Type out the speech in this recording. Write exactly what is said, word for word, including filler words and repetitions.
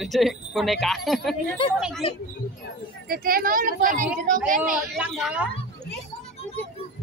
Boneka. Dede mau lebok ning jero kene. Ilang.